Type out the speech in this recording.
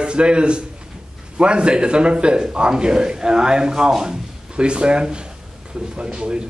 Today is Wednesday, December 5th. I'm Gary. And I am Colin. Please stand for the Pledge of Allegiance.